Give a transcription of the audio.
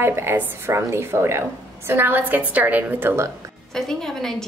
As from the photo. So now let's get started with the look. So I think I have an idea.